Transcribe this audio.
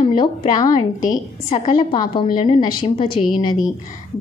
ప్రా అంటే సకల పాపములను నశింపజేయునది.